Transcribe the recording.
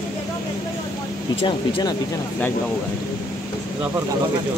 पीछे ना, पीछे ना, पीछे ना, फ्लैश ब्लॉक होगा।